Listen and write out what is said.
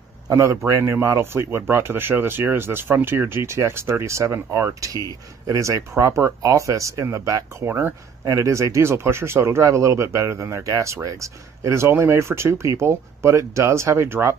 Another brand new model Fleetwood brought to the show this year is this Frontier GTX 37RT. It is a proper office in the back corner, and it is a diesel pusher, so it'll drive a little bit better than their gas rigs. It is only made for two people, but it does have a drop